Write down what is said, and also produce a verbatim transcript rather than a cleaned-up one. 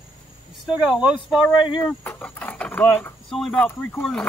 You still got a low spot right here, but it's only about three quarters of